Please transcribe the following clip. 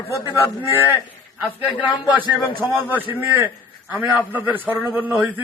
প্রতিবাদ নিয়ে আজকে গ্রামবাসী এবং সমাজবাসী নিয়ে আমি আপনাদের শরণাপন্ন হয়েছি।